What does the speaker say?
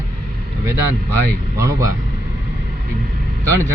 વેદાંતભાઈ ભાણુભા, એ ત્રણ.